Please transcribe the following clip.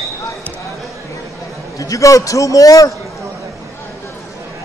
Did you go two more?